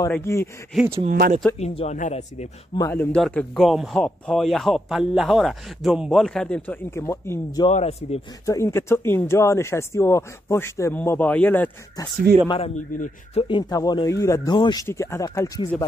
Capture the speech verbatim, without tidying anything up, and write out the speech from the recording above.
هیچ من تو اینجا نرسیدیم. معلوم دار که گام ها، پایه ها، پله ها را دنبال کردیم تا اینکه ما اینجا رسیدیم، تا اینکه تو اینجا نشستی و پشت موبایلت تصویر مرا می‌بینی. تو این توانایی را داشتی که حداقل چیز.